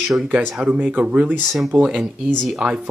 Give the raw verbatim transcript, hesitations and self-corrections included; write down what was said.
Show you guys how to make a really simple and easy iPhone.